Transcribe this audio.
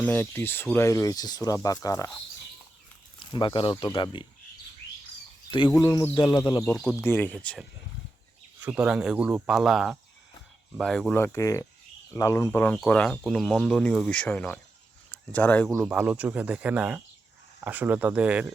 একটি সূরাই রয়েছে, সূরা বাকারা। বাকারা অর্থ গাভী। তো এগুলোর মধ্যে আল্লাহ তাআলা বরকত দিয়ে রেখেছেন। সুতরাং এগুলো পালা বা এগুলাকে লালন পালন করা কোনো মন্দনীয় বিষয় নয়। যারা এগুলো ভালো চোখে দেখে না, আসলে তাদের।